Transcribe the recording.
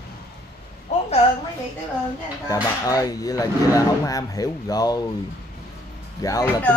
Uống đường mới bị tiểu đường chứ. Trời bà ơi, vậy là không am hiểu rồi. Gạo là tinh.